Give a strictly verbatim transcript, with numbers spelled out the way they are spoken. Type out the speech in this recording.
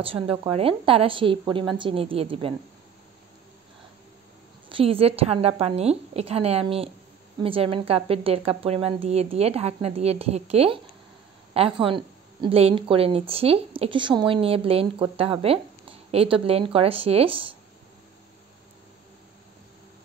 পছন্দ করেন তারা সেই পরিমাণ চিনি দিয়ে দিবেন। ফ্রিজের ঠান্ডা পানি এখানে আমি মেজারমেন্ট কাপের দেড় কাপ পরিমাণ দিয়ে দিয়ে ঢাকনা দিয়ে ঢেকে এখন ব্লেন্ড করে নিচ্ছি। একটু সময় নিয়ে ব্লেন্ড করতে হবে। এই তো ব্লেন্ড করা শেষ।